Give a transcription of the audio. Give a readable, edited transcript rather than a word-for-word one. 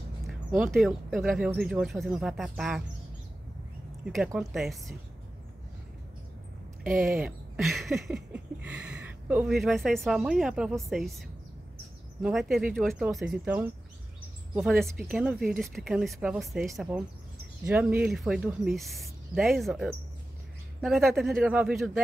Ontem eu gravei um vídeo hoje fazendo vatapá. E o que acontece? O vídeo vai sair só amanhã pra vocês. Não vai ter vídeo hoje pra vocês. Então, vou fazer esse pequeno vídeo explicando isso pra vocês, tá bom? Jamile foi dormir 10 horas. Na verdade, eu terminei de gravar o vídeo.